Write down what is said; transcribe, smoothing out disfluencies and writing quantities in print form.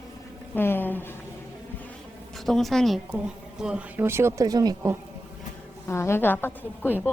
예, 부동산이 있고 뭐 요식업들 좀 있고, 아, 여기 아파트 입구이고.